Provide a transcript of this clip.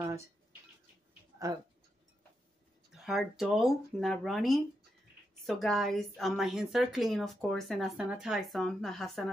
Hard dough, not runny. So guys, my hands are clean, of course, and I sanitize them. I have